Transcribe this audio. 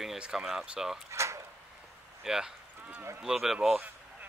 Juniors coming up, so yeah, a little bit of both.